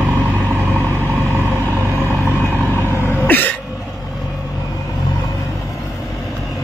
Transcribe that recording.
(no speech)